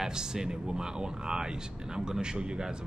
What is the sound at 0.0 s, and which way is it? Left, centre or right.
Speech, centre.